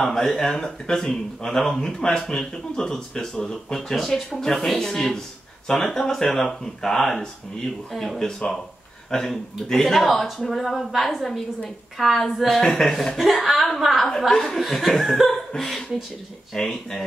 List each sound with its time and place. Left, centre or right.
0.0 s a man's voice: centre
8.3 s a man's voice: centre
14.3 s a man's voice: centre